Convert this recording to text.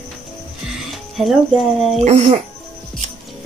Hello guys!